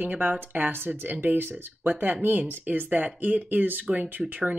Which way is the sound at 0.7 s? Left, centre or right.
Right.